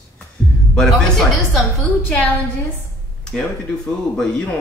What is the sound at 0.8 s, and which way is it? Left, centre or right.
Speech, centre.